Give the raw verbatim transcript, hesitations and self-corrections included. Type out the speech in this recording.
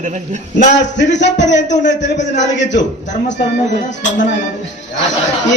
నా సిరి సంపద ఎంత ఉన్నది తెలిపది నాలుగించు. ధర్మస్థలమే కదా, స్పందన కాదు.